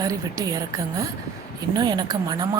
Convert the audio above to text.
விட்டு இறக்குங்க. இன்னும் எனக்கு மணமாக.